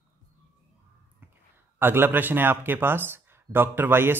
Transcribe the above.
अगला प्रश्न है आपके पास, डॉक्टर YS।